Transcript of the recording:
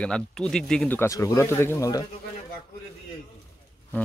আর দুদিক দিয়ে কিন্তু কাজ করে। ঘুরাতে দেখি মালটা।